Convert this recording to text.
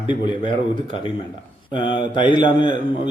അടിപൊളിയാണ്, വേറെ ഒരു കറിയും വേണ്ട. തൈരില്ലാന്ന്.